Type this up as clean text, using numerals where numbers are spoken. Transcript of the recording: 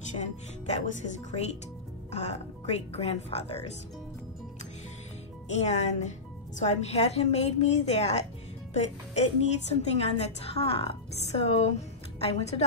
That was his great grandfather's. And so I had him made me that, but it needs something on the top. So I went to